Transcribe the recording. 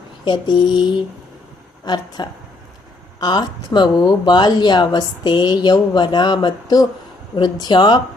ಯತಿ. ಅರ್ಥ: ಆತ್ಮವು ಬಾಲ್ಯಾವಸ್ಥೆ, ಯೌವನ ಮತ್ತು.